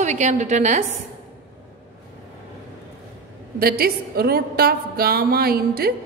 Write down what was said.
We can written as, that is root of gamma into